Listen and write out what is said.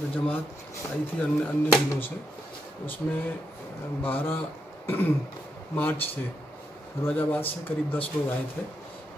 जमात आई थी अन्य अन्य जिलों से, उसमें 12 मार्च से फिरोजाबाद से करीब 10 लोग आए थे।